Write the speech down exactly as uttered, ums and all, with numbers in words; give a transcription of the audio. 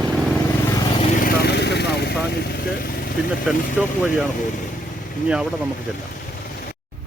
ഈ ടണൽ ചെന്ന് അവസാനിച്ച് പിന്നെ പെൻസ്റ്റോക്ക് വഴിയാണ് പോകുന്നത്. ഇനി അവിടെ നമുക്ക് ചെല്ലാം.